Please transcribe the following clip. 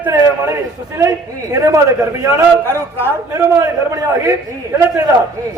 மனைவி சுசிலை நிறைமாத கர்ப்பிணியானால் நிறமாத கர்ப்பிணியாகி என்ன செய்தார்?